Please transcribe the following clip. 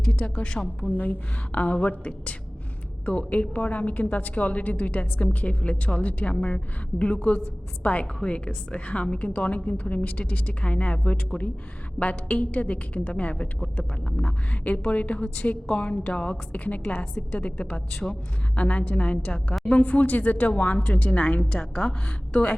টাকা সম্পূর্ণই worth it. তো এরপর আমি কিন্তু আজকে অলরেডি দুইটা আইসক্রিম খেয়ে ফেলেছি, অলরেডি আমার গ্লুকোজ স্পাইক হয়ে গেছে। আমি কিন্তু অনেক দিন ধরে মিষ্টি টিষ্টি খাই না, অ্যাভয়েড করি, বাট এইটা দেখে কিন্তু আমি অ্যাভয়েড করতে পারলাম না। এরপর এটা হচ্ছে কর্ন ডগস, এখানে ক্লাসিকটা দেখতে পাচ্ছ 99 টাকা এবং ফুল চিজেরটা 129 টাকা। তো।